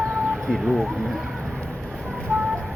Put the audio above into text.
กี่ลูกเนี่ย